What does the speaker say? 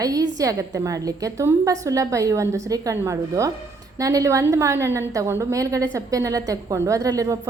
Easy ಆಗುತ್ತೆ ಮಾಡಲಿಕ್ಕೆ, ತುಂಬ ಸುಲಭ ಈ ಒಂದು ಶ್ರೀಖಂಡ್ ಮಾಡೋದು. ನಾನಿಲ್ಲಿ ಒಂದು ಮಾವಿನ ಹಣ್ಣನ್ನು ತಗೊಂಡು ಮೇಲ್ಗಡೆ ಸಪ್ಪೆನೆಲ್ಲ ತೆಕ್ಕೊಂಡು ಅದರಲ್ಲಿರುವ.